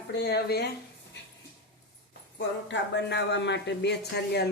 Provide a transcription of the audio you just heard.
આપણે હવે પરોઠા બનાવવા માટે બે છાલિયા.